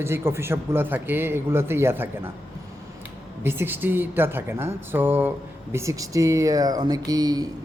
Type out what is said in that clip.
যে কফি শপগুলো থাকে এগুলোতে ইয়া থাকে না, V60টা থাকে না। সো V60 অনেকেই।